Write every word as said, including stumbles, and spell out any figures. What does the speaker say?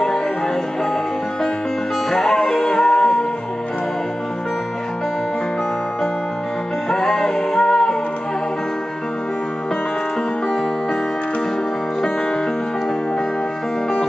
Hey, hey, hey, hey, hey, hey, hey.